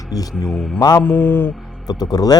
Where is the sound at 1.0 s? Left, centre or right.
Left.